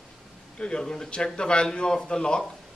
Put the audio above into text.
Okay, you are going to check the value of the lock.